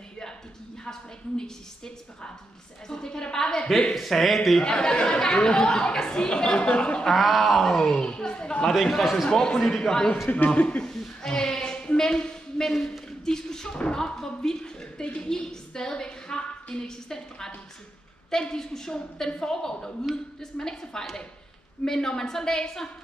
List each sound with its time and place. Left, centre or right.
2.9 s a woman's voice: centre
3.9 s speech: centre
4.6 s speech: centre
7.1 s speech: centre
8.0 s a sound: left
8.8 s speech: centre
9.3 s a woman's voice: centre
9.6 s speech: centre
9.8 s a woman's voice: centre
10.2 s a man's voice: left
10.8 s a sound: centre
14.0 s a woman's voice: centre
16.8 s a woman's voice: centre